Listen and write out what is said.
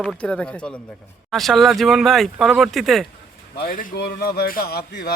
পরবর্তীরা দেখে। চলেন দেখেন। মাশাআল্লাহ জীবন ভাই, পরবর্তীতে ভাই এটা গরু না ভাই, এটা হাতি ভাই।